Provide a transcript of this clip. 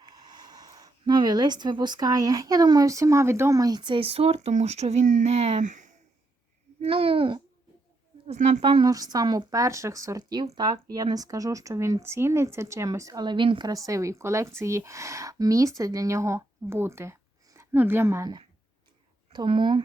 Новий лист випускає. Я думаю, всіма відомий цей сорт, тому що він не, ну, напевно ж, саме перших сортів, так, я не скажу, що він ціниться чимось, але він красивий. В колекції місце для нього бути. Ну, для мене. Тому.